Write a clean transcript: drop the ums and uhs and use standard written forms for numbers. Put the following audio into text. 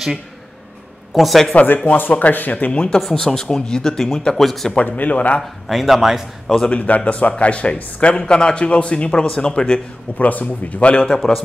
Consegue fazer com a sua caixinha. Tem muita função escondida, tem muita coisa que você pode melhorar ainda mais a usabilidade da sua caixa aí. Se inscreve no canal, ativa o sininho para você não perder o próximo vídeo. Valeu, até a próxima.